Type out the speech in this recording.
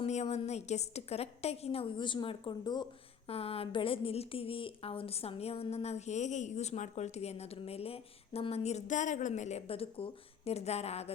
ಸಮಯವನ್ನು ಎಷ್ಟು ಕರೆಕ್ಟಾಗಿ ನಾವು ಯೂಸ್ ಮಾಡಿಕೊಂಡು ಬೆಳೆದು ನಿಲ್ತೀವಿ, ಆ ಒಂದು ಸಮಯವನ್ನು ನಾವು ಹೇಗೆ ಯೂಸ್ ಮಾಡ್ಕೊಳ್ತೀವಿ ಅನ್ನೋದ್ರ ಮೇಲೆ, ನಮ್ಮ ನಿರ್ಧಾರಗಳ ಮೇಲೆ ಬದುಕು ನಿರ್ಧಾರ ಆಗುತ್ತೆ.